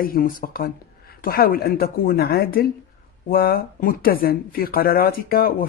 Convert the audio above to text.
مسبقا. تحاول أن تكون عادل ومتزن في قراراتك.